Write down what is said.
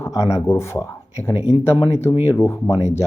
আনা গোরফা। এখানে ইনতা মানে তুমি, রুহ মানে যা।